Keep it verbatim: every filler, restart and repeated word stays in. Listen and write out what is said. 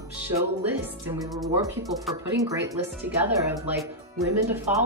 Show lists, and we reward people for putting great lists together of like women to follow.